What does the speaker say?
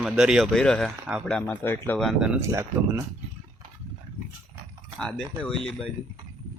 દરિયો ભર્યો છે, આપણામાં તો એટલો વાંધો નથી લાગતો મને. આ દેખાય ઓલી બાજુ.